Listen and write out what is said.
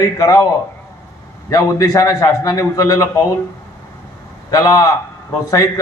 करावं या उद्देशाने शासनाने उचललेलं पाऊल त्याला प्रोत्साहित.